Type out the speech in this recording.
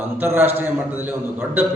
ಅಂತಾರಾಷ್ಟ್ರೀಯ ಮಟ್ಟದಲ್ಲಿ ಒಂದು ದೊಡ್ಡ.